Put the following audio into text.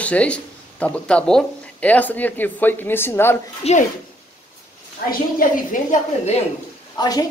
Vocês, tá bom? Essa dica aqui foi que me ensinaram. Gente, a gente é vivendo e aprendendo. A gente